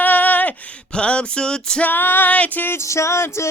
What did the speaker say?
ยภาพสุดท้ายที่ฉันจะ